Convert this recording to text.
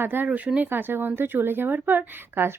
আদা রসুনের কাঁচা গন্ধ চলে যাওয়ার পর।